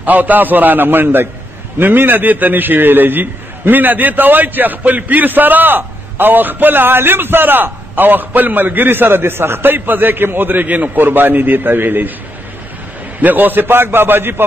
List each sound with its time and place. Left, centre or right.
0.0 s a man's voice: right
13.2 s a man's voice: right